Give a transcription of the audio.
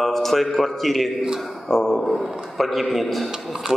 В твоей квартире погибнет твой